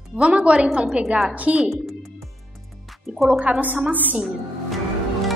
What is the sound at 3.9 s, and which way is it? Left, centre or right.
Speech, right.